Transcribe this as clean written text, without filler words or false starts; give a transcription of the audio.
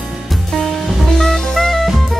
(no speech)